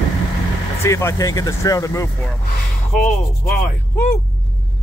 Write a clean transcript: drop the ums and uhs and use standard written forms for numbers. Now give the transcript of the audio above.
And see if I can't get this trailer to move for him. Oh boy, woo!